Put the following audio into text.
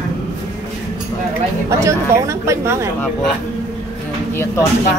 អត់ជើងដំបងហ្នឹងពេញហ្មងហ៎ បាទព្រោះជាតត។